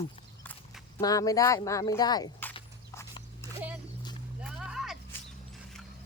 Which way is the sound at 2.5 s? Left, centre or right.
Centre.